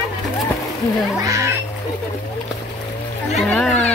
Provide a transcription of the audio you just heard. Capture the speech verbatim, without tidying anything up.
Yeah.